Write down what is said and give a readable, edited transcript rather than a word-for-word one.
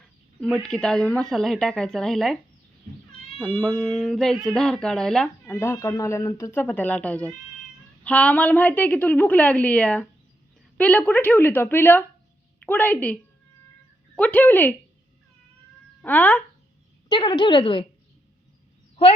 मटकीत अजून मसाला हे टाकायचा राहिलाय आणि मग जायचं धार काढायला आणि धार काढून आल्यानंतर चपात्या लाटायच्या. हा, मला माहिती आहे की तुला भूक लागली या. पिलं कुठे ठेवली तो? पिलं कुठं आहे ती? कुठे ठेवली? आ, तिकडे ठेवल्यात वय. होय.